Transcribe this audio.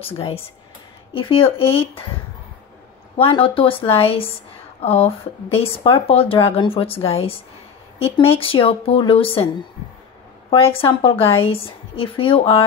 Guys, if you ate one or two slice of this purple dragon fruits, guys, it makes your poo loosen. For example, guys, if you are